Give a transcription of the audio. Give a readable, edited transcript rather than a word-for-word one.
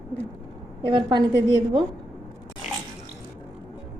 এবার পানিতে দিয়ে দেবো।